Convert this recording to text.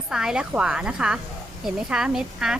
ซ้ายและขวานะคะ เห็นไหมคะเม็ดอาร์ค